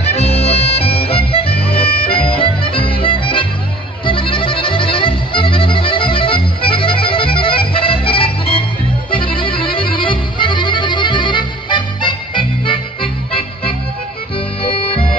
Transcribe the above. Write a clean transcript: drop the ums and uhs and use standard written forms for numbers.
(no speech)